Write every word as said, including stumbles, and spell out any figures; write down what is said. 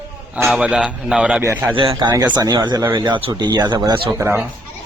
આ બધા નવરા બેઠા છે, કારણ કે શનિવાર છે એટલે વહેલા છૂટી ગયા છે બધા છોકરાઓ.